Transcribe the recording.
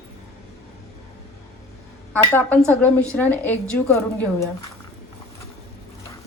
आता आपण सगळं मिश्रण एकजीव करून घेऊया.